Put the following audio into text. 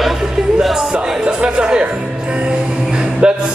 Left side. Let's mess our hair. Let's.